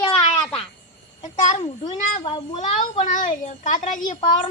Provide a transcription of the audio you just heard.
લેવા આયા હતા. તારું મોઢું ના બોલાવું, પણ હવે કાતરાજીએ પાવર.